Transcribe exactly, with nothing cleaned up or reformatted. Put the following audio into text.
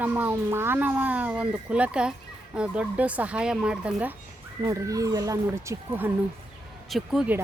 ನಮ್ಮ ಮಾನವ ಒಂದು ಕುಲಕ್ಕೆ ದೊಡ್ಡ ಸಹಾಯ ಮಾಡ್ದಂಗೆ ನೋಡಿರಿ. ಇವೆಲ್ಲ ನೋಡಿರಿ, ಚಿಕ್ಕು ಹಣ್ಣು, ಚಿಕ್ಕು ಗಿಡ.